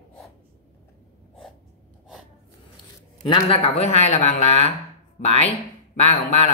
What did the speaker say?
5 ta cộng với 2 là bằng là 7, 3 cộng 3 là.